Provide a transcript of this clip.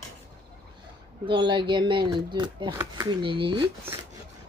Dans la gamelle de Hercule et Lilith.